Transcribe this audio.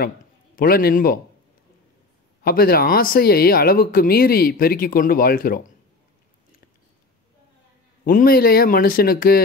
புலனின்பம். அப்போ இதில் ஆசையை அளவுக்கு மீறி பெருக்கி கொண்டு வாழ்கிறோம். உண்மையிலேயே மனுஷனுக்கு